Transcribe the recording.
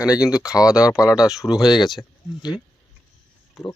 এখানে কিন্তু খাওয়া দাওয়ার পালাটা শুরু হয়ে গেছে। পুরো।